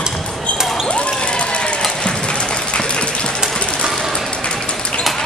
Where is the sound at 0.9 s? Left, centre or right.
Left.